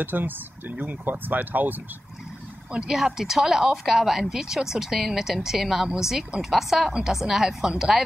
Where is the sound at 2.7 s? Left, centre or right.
Centre.